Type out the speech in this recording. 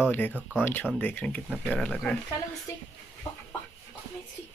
हो जाएगा। कान छान देख रहे हैं कितना प्यारा लग रहा है।